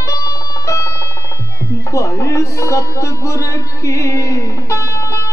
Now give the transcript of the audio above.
भाई सतगुरु की।